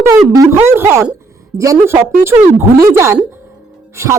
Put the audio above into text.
বিভোর হন যেন সবকিছুই ভুলে যান।